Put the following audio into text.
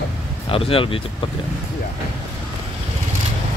Harusnya lebih cepat ya. Iya.